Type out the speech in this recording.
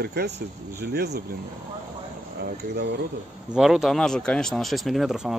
Каркасе железо, блин. А когда ворота? Ворота, она же, конечно, на 6 миллиметров она.